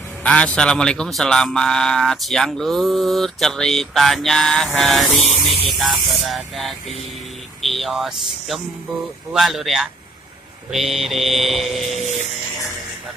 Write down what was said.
Assalamualaikum, selamat siang, Lur. Ceritanya hari ini kita berada di kios Gembuk Buah, Lur, ya. Wede.